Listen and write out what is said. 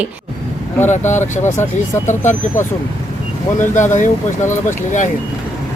मराठा आरक्षणासाठी 17 तारखेपासून मनोज दादा हे उपोषणाला बसलेले आहेत.